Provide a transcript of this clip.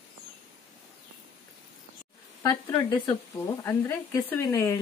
ಪತ್ರೊಡ್ಡೆ ಸೊಪ್ಪು ಅಂದ್ರೆ ಕೆಸುವಿನ.